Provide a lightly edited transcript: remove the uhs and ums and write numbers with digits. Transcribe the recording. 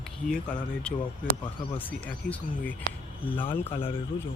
ঘিয়ে কালারের জবা ফুলের পাশাপাশি একই সঙ্গে লাল কালারেরও জবা।